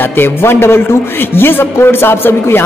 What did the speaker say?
आते हैं 122, ये सब कोड्स आप सभी को यहाँ।